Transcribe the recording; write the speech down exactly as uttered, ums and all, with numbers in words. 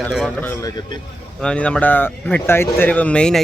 കടകളിലേക്ക് എത്തി. ഇനി നമ്മുടെ മിഠായി തെരുവ് മെയിൻ.